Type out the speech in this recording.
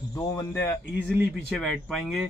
दो बंदे इजीली पीछे बैठ पाएंगे।